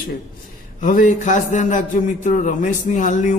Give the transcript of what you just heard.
છે. હવે ખાસ ધ્યાન રાખજો મિત્રો, રમેશની હાલની